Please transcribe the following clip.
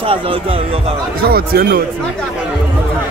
Sɛ ɔteɛ na ɔteɛ.